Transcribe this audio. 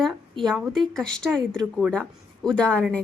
ಯಾವುದೇ ಕಷ್ಟ ಇದ್ದರೂ ಕೂಡ, ಉದಾಹರಣೆ.